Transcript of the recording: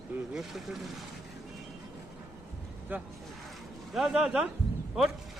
যা যা যা যা, ওঠ।